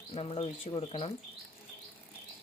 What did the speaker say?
നമ്മൾ ഒഴിച്ചു കൊടുക്കണം.